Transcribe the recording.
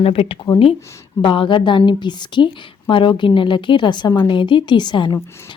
నానబెట్టుకొని బాగా దాన్ని పిసికి మరో గిన్నెలకి రసం అనేది తీసాను.